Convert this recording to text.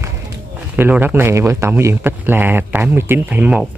Cái lô đất này với tổng diện tích là 89,1.